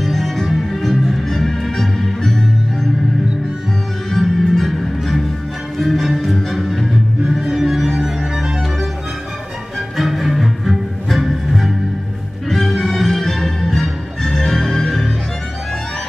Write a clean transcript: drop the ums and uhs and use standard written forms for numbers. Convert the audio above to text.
(no speech)